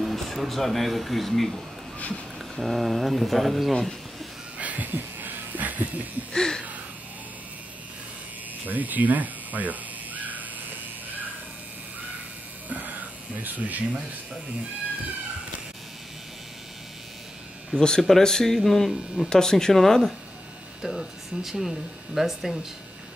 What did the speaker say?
O Senhor dos Anéis aqui, o Sméagol. Caraca, pega a visão. Bonitinho, né? Aí, ó. Meio sujinho, mas tá lindo. E você parece não tá sentindo nada? Tô sentindo bastante.